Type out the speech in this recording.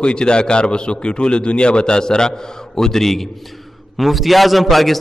چې دا کار به څوک کوي، ټوله دنیا به تا سره ودرېږي. مفتي اعظم پاکستان.